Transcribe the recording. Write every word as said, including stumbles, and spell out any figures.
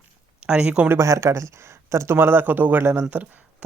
आणि ही कोंबडी बाहेर काढेल. तर तुम्हाला दाखवतो उघडल्यानंतर.